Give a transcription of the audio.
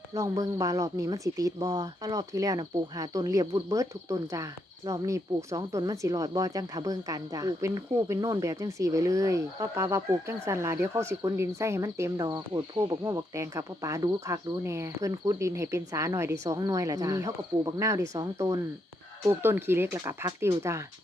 ลองเบิ่งว่ารอบนี้มันสิติดบ่ รอบที่แล้วน่ะปลูกห้าต้นเรียบวุดเบิดทุกต้นจ้า รอบนี้ปลูกสองต้นมันสิรอดบ่ จั่งถ้าเบิ่งกันจ้า ปลูกเป็นคูเป็นโนนแบบจั่งซี้ไว้เลย ป๊าป๋าว่าปลูกจั่งซั้นล่ะ เดี๋ยวเขาสิขนดินใส่ให้มันเต็มดอก โพดโพบักโมบักแตงคัก ป๊าป๋าดูคักดูแน่ เพิ่นขุดดินให้เป็นสาน้อยได้สองหน่วยละจ้า มื้อนี้เฮาก็ปลูกบักนาวได้สองต้น ปลูกต้นขี้เหล็กแล้วก็ผักติ้วจ้า